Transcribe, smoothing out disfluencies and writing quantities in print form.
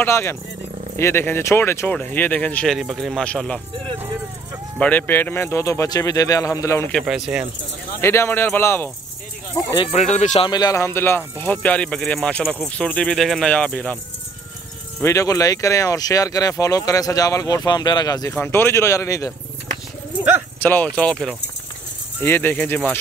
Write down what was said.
हटा के ये देखें जी, छोड़े छोड़े। ये देखें जी शेरी बकरी माशाल्लाह, बड़े पेट में दो दो बच्चे भी दे दें अल्हम्दुलिल्लाह, उनके पैसे हैं। एडिया मडिया भला वो एक ब्रीडर भी शामिल है अल्हम्दुलिल्लाह, बहुत प्यारी बकरी है माशाल्लाह, खूबसूरती भी देखें, नयाब हीरा। वीडियो को लाइक करें और शेयर करें, फॉलो करें। सजावल गोट फार्म डेरा गाजी खान। टोरी जुलो यार नहीं थे, चलो चलो फिर। ये देखें जी माशा।